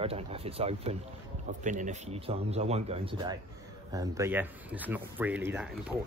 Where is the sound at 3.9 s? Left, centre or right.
Centre.